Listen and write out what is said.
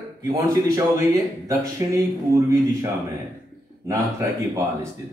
की कौन सी दिशा हो गई है? दक्षिणी पूर्वी दिशा में नाथरा की पाल स्थित।